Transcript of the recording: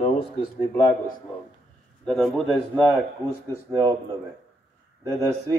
Na uskrsni blagoslov, da nam bude znak uskrsne obnove, da svi